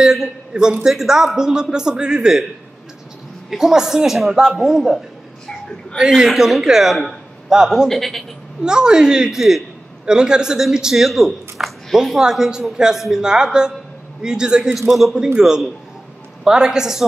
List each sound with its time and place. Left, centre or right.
0.5 s a man's voice: centre
0.8 s speech: centre
3.4 s speech: centre
7.9 s a man's voice: centre
8.6 s a man's voice: centre
14.8 s a man's voice: centre
15.3 s speech: centre